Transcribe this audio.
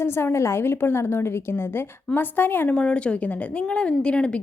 7 ലൈവിൽ ഇപ്പോൾ നടന്നുകൊണ്ടിരിക്കുന്നത്. മസ്താനി അനുമോളോട് ചോദിക്കുന്നുണ്ട്, നിങ്ങളെ എന്തിനാണ് ബിഗ്